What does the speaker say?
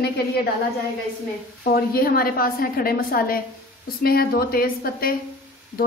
के लिए डाला जाएगा इसमें। और ये हमारे पास हैं खड़े मसाले, उसमें है 2 तेज़ पत्ते, 2।